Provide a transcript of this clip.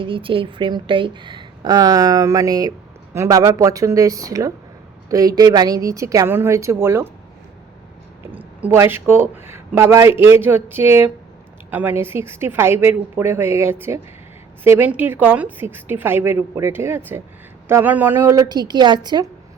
দিয়েছি এই ফ্রেমটাই, মানে বাবার পছন্দ এসেছিলো, তো এইটাই বানিয়ে দিয়েছি। কেমন হয়েছে বলো। বয়স্ক বাবার এজ হচ্ছে মানে 65-এর উপরে হয়ে গেছে, 70-র কম, 65-এর উপরে, ঠিক আছে। তো আমার মনে হলো ঠিকই আছে।